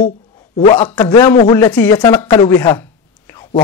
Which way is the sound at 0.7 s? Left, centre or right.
Centre.